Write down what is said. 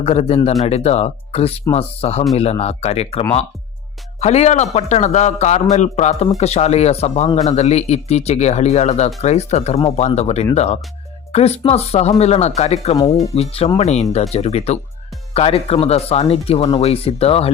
ನಗರದಿಂದ ನಡೆದ ಕ್ರಿಸ್ಮಸ್ ಸಹಮಿಲನ ಕಾರ್ಯಕ್ರಮ. ಹಳಿಯಾಳ ಪಟ್ಟಣದ ಕಾರ್ಮೆಲ್ ಪ್ರಾಥಮಿಕ ಶಾಲೆಯ ಸಭಾಂಗಣದಲ್ಲಿ ಇತ್ತೀಚೆಗೆ ಹಳಿಯಾಳದ ಕ್ರೈಸ್ತ ಧರ್ಮ ಬಾಂಧವರಿಂದ ಕ್ರಿಸ್ಮಸ್ ಸಹಮಿಲನ ಕಾರ್ಯಕ್ರಮವು ವಿಜೃಂಭಣೆಯಿಂದ ಜರುಗಿತು. ಕಾರ್ಯಕ್ರಮದ ಸಾನ್ನಿಧ್ಯವನ್ನು ವಹಿಸಿದ್ದ.